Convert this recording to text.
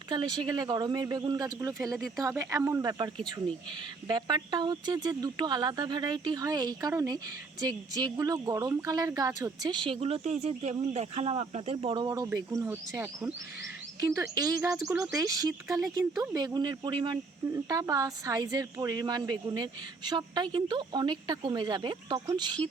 শীতকাল এসে গেলে গরমের বেগুন গাছগুলো ফেলে দিতে হবে এমন ব্যাপার কিছু নেই। ব্যাপারটা হচ্ছে যে দুটো আলাদা ভ্যারাইটি হয় এই কারণে যে যেগুলো গরমকালের গাছ হচ্ছে সেগুলোতে এই যে যেমন দেখালাম আপনাদের বড় বড় বেগুন হচ্ছে এখন, কিন্তু এই গাছগুলোতেই শীতকালে কিন্তু বেগুনের পরিমাণটা বা সাইজের পরিমাণ বেগুনের সবটাই কিন্তু অনেকটা কমে যাবে। তখন শীত।